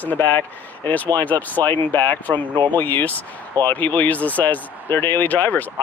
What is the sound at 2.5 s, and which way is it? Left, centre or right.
Speech, right.